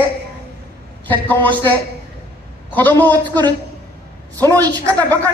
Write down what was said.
結婚をして子供を作る、その生き方ばかり。